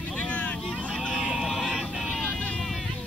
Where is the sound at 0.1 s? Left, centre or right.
Left.